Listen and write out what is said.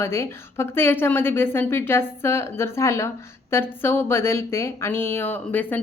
फक्त याच्यामध्ये बेसन पीठ जास्त जर झालं तर चव बदलते आणि बेसन.